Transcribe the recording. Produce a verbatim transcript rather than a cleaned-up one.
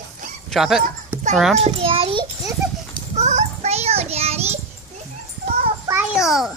Chop it around. Fire, Daddy. This is full of fire, Daddy. This is full of fire.